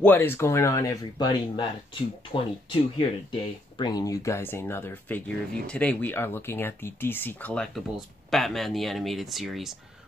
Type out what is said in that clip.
What is going on, everybody? Mattitude22 here today, bringing you guys another figure review. Today we are looking at the DC Collectibles Batman the Animated Series